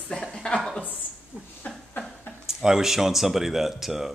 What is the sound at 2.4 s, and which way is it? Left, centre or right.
Speech, centre.